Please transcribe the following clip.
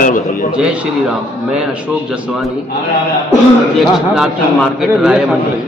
जय श्री राम। मैं अशोक जसवानी, अध्यक्ष लाभचंद मार्केट राय मंडी।